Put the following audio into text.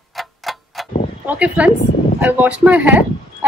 Okay friends, I washed my hair.